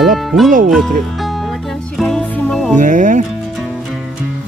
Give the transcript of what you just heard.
Ela pula o outro. Ela quer chegar em cima logo. Né?